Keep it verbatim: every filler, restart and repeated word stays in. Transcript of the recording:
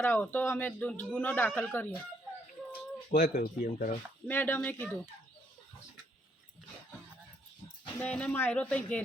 કરાવો તો અમે દુ- ગુનો દાખલ કરીએ. કોઈ કહ્યું પીએમ કરાવો? મેડમે કીધું ને એને માર્યો તઈ ઘેર.